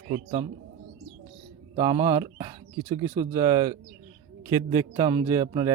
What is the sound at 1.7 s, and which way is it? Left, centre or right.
A man's voice, centre.